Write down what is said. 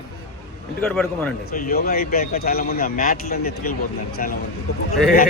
ఇంటికాడ పడుకోమనండి. సో యోగా అయిపోయాక చాలా మంది ఆ మ్యాట్లన్నీ ఎత్తుకెళ్ళిపోతున్నారు చాలా మంది.